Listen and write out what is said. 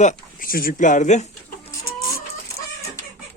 Da küçücüklerdi.